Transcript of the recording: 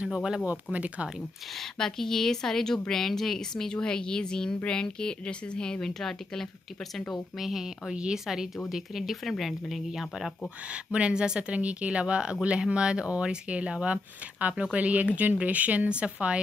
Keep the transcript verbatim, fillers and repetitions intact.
Of वाला, वो आपको मैं दिखा रही हूँ। बाकी ये सारे जो ब्रांड्स हैं इसमें जो है ये जीन ब्रांड के ड्रेसेस हैं, विंटर आर्टिकल हैं, fifty percent of में हैं। और ये सारे जो देख रहे हैं डिफरेंट ब्रांड्स मिलेंगे यहाँ पर आपको। बोनेंजा सतरंगी के अलावा गुल अहमद और इसके अलावा आप लोगों के लिए एक जनरेशन सफ़ाई।